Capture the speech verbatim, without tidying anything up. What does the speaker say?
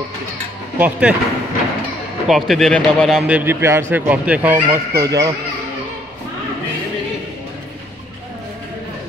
कोफ्ते कोफ्ते दे रहे हैं बाबा रामदेव जी प्यार से, कोफ्ते खाओ मस्त हो जाओ।